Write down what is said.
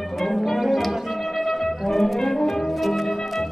(no speech)